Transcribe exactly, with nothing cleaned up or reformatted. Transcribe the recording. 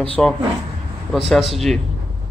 Só processo de